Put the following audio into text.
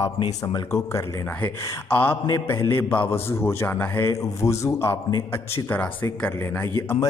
आपने इस अमल को कर लेना है। आपने पहले बावज़ू हो जाना है, वुज़ू आपने अच्छी तरह से कर लेना है। ये अमल।